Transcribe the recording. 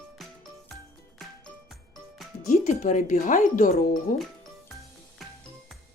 Діти перебігають дорогу.